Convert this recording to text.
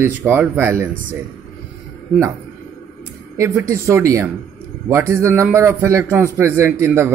Is called valence shell. Now, if it is sodium, what is the number of electrons present in the